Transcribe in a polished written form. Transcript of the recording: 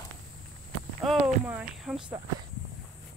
Oh my, I'm stuck.